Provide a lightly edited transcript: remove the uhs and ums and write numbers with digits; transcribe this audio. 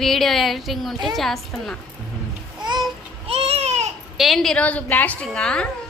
Video editing ఉంటే చేస్తున్నా. ఏంది ఈరోజు ప్లాస్టింగా?